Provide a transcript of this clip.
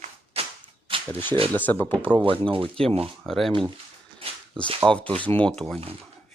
Рішив я для себе попробувати нову тему: ремінь з автозмотуванням.